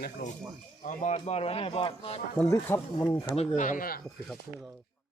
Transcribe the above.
บอดบอดไว้เนี่ยบอด มันลึกครับ มันหาไม่เจอครับโอเคครับเรา